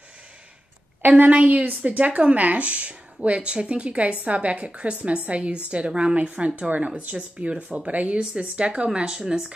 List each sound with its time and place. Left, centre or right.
1.0 s a woman's voice: right; by 9.5 s centre